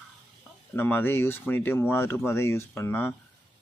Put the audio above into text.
நம்ம அதே யூஸ் பண்ணிவிட்டு மூணாவது ட்ரிப் அதே யூஸ் பண்ணால்.